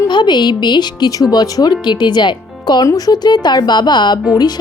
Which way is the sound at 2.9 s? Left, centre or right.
Left.